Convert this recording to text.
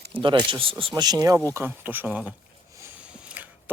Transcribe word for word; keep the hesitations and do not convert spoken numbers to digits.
До речі, с- смачні яблука, то що треба.